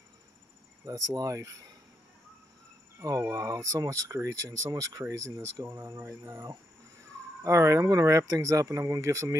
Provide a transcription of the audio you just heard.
That's life. Oh wow, so much screeching, so much craziness going on right now. Alright, I'm going to wrap things up and I'm going to give some